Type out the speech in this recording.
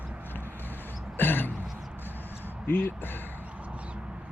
И.